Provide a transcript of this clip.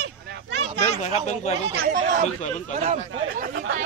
เบิ้งสวยครับเบิ้งสวยเบิ้งสวยเบิ้งสวยเบิ้งสวย